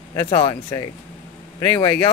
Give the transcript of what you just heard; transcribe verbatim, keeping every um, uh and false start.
That's all I can say. But anyway, y'all.